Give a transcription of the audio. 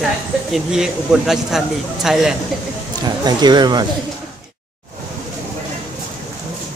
In here, Ubon Ratchathani, Thailand. Thank you very much.